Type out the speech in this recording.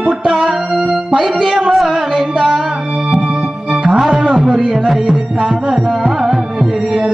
புட்டா பைத்தியமானேண்டா, காரணம் புரியல, இது காதலான தெரியல.